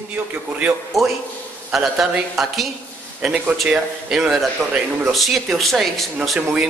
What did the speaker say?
Que ocurrió hoy a la tarde aquí en Necochea, en una de las torres número 7 o 6, no sé muy bien.